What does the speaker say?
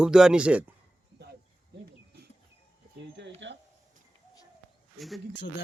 ধূপ দেওয়া নিষেধ।